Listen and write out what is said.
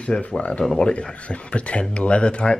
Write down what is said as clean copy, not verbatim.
Of, well, I don't know what it is actually, pretend leather type.